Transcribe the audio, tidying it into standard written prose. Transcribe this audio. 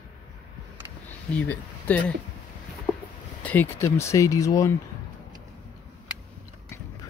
Leave it there. Take the Mercedes one.